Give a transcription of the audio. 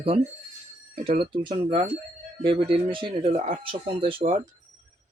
এখন এটা হলো তুলসন brand baby drill machine, এটা হলো 850 ওয়াট।